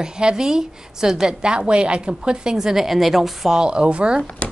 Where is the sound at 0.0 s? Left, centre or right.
Right.